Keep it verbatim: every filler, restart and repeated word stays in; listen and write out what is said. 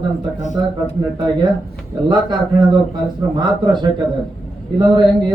ಅಂತಕ್ಕಂಥ ಕಟ್ಟುನಿಟ್ಟಾಗಿ ಎಲ್ಲ ಕಾರ್ಖಾನೆದವ್ರು ಪಾಲಿಸಿದ್ರೆ ಮಾತ್ರ ಶಕ್ಯ ಅದ. ಇಲ್ಲಾಂದ್ರೆ ಹೆಂಗೆ?